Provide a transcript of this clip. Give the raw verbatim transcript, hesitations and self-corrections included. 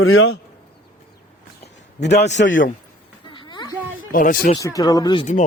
Soruya. Bir daha sayıyorum. Ara sıra şeker alabiliriz, değil mi?